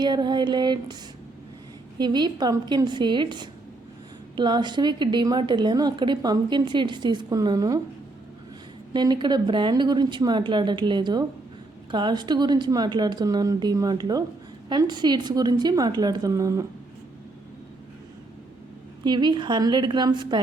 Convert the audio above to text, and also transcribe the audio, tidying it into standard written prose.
Highlights. ఇవి pumpkin seeds. Last week DMart వెళ్ళాను, అక్కడే పంప్కిన్ సీడ్స్ తీసుకున్నాను. నేను ఇక్కడ బ్రాండ్ గురించి మాట్లాడట్లేదు, కాస్ట్ గురించి మాట్లాడుతున్నాను డీమార్ట్లో, అండ్ సీడ్స్ గురించి మాట్లాడుతున్నాను. ఇవి 100 గ్రామ్స్.